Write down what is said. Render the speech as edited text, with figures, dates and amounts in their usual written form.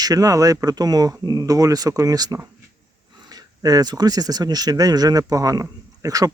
Щільна, але й при тому доволі соковмісна. Цукристість на сьогоднішній день вже непогана. Якщо